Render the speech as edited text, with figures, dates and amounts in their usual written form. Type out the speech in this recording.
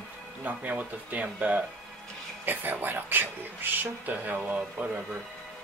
Knock me out with this damn bat. If I win, I'll kill you. Shut the hell up, whatever.